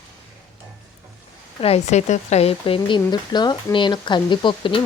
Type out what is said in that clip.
Rice అయితే fry అయిపోయింది. ఇందుట్లో నేను కందిపప్పుని